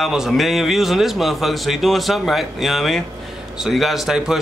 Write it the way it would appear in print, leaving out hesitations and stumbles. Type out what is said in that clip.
Almost a million views on this motherfucker, so you're doing something right, you know what I mean? So you gotta stay pushing.